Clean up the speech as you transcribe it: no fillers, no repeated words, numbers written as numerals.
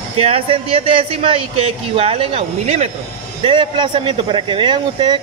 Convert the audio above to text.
Que hacen 10 décimas y que equivalen a 1 milímetro de desplazamiento, para que vean ustedes.